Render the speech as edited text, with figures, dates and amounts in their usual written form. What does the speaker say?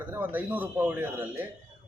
ಒಂದು 500 ರೂಪಾಯಿ ಉಳಿಯೋದ್ರಲ್ಲಿ.